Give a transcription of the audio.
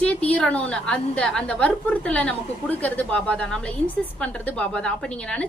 தீரணும்னு அந்த அந்த வற்புறுத்தலை நமக்கு கொடுக்கறது பாபா தான். நம்மளை இன்சிஸ்ட் பண்றது பாபா தான். அப்ப நீங்க நினைச்ச